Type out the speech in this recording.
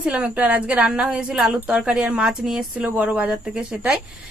ছিলাম একটু। আর আজকে রান্না হয়েছিল আলুর তরকারি আর মাছ নিয়ে এসেছিল বড় বাজার থেকে, সেটাই।